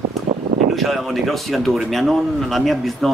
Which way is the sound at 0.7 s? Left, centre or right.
Centre.